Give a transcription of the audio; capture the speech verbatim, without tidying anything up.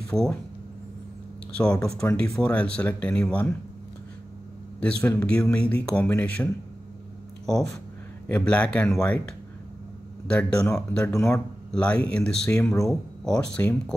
Four. So out of twenty-four, I'll select any one. This will give me the combination of a black and white that do not that do not lie in the same row or same column.